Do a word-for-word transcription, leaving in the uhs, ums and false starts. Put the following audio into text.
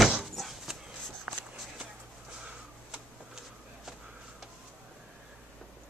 (no speech)